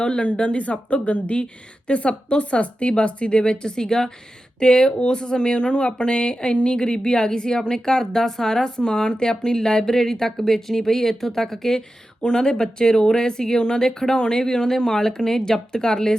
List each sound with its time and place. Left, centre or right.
0.0 s speech: left